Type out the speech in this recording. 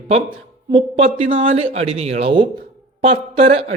ഇപ്പം 34 അടി നീളവും 10.5 അടി.